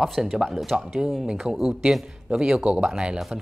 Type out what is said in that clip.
Option cho bạn lựa chọn, chứ mình không ưu tiên đối với yêu cầu của bạn này là phân.